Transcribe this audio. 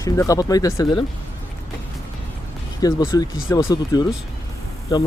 Şimdi kapatmayı test edelim. İki kez basıyoruz, ikincisine basılı tutuyoruz. Camlar.